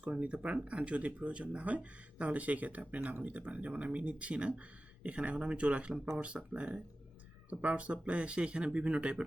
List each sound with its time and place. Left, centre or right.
0.0 s speech: right